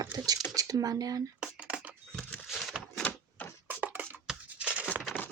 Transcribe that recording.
Çıktım ben de yani.